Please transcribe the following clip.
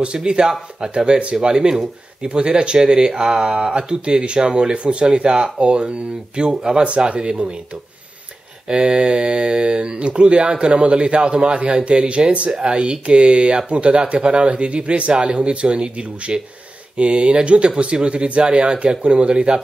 Possibilità attraverso i vari menu di poter accedere a tutte, diciamo, le funzionalità più avanzate del momento. Include anche una modalità automatica Intelligence AI che appunto adatta i parametri di ripresa alle condizioni di luce. In aggiunta è possibile utilizzare anche alcune modalità.